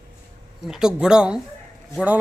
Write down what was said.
మొత్తం గోడౌన్.